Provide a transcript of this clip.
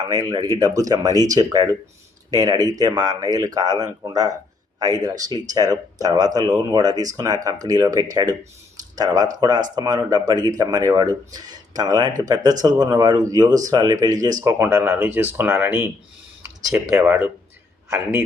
అన్నయ్యలను అడిగి డబ్బు తెమ్మని చెప్పాడు. నేను అడిగితే మా అన్నయ్యలు కాదనకుండా 5 లక్షలు ఇచ్చారు. తర్వాత లోన్ కూడా తీసుకుని ఆ కంపెనీలో పెట్టాడు. తర్వాత కూడా అస్తమాను డబ్బు అడిగి తెమ్మనేవాడు. తనలాంటి పెద్ద చదువున్నవాడు ఉద్యోగస్తురాల్ని పెళ్లి చేసుకోకుండా నన్ను చేసుకున్నానని చెప్పేవాడు. అన్నీ.